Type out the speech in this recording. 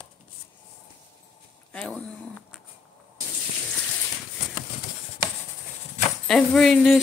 I will. Every new.